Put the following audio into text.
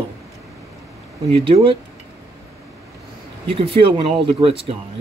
When you do it, you can feel when all the grit's gone.